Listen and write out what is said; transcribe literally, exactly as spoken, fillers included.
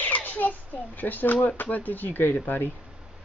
Tristan. Tristan, what, what did you grade it, buddy?